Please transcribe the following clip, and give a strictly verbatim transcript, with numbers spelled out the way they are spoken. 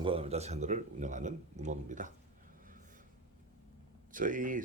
남자 채널을 운영하는 문원입니다. 저희.